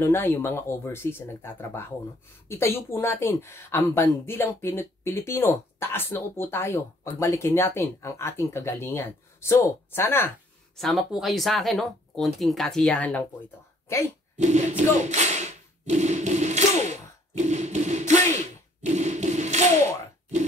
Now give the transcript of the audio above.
Na yung mga overseas na nagtatrabaho, no? Itayo po natin ang bandilang Pilipino. Taas noo po tayo. Pagmalikin natin ang ating kagalingan. So, sana, sama po kayo sa akin, no? Konting kasiyahan lang po ito. Okay? Let's go! 2, 3, 4.